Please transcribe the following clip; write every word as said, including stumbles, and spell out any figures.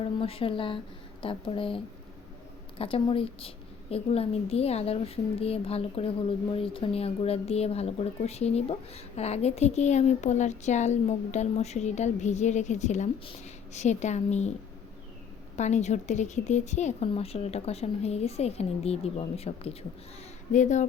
মশলা, তারপরে কাঁচামরিচ এগুলো আমি দিয়ে আদা রসুন দিয়ে ভালো করে হলুদ মরিচ ধনিয়া গুঁড়া দিয়ে ভালো করে কষিয়ে নিব। আর আগে থেকেই আমি পোলার চাল, মুগ ডাল, মসুরি ডাল ভিজিয়ে রেখেছিলাম, সেটা আমি পানি ঝরতে রেখে দিয়েছি। এখন মশলাটা কষানো হয়ে গেছে, এখানে দিয়ে দিব আমি সব কিছু। দিয়ে দেওয়ার।